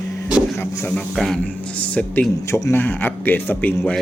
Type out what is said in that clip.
ครับสำหรับการ setting โช้คหน้าอัปเกรดสปริงไว้